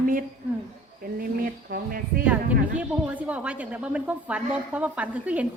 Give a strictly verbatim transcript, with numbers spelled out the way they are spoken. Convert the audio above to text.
มิต อืม เป็นนิมิตของแม่ซี่ จ้ะจะมีที่บ่ฮู้ว่าสิบอกว่าจังได๋บ่มันความฝันบ่เพราะว่าฝันก็คือเห็น